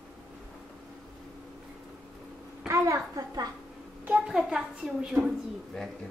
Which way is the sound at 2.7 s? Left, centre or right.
Right.